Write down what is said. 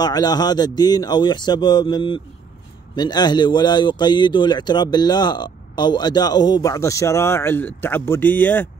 على هذا الدين أو يحسب من أهله، ولا يقيده الاعتراف بالله أو أداؤه بعض الشرائع التعبدية.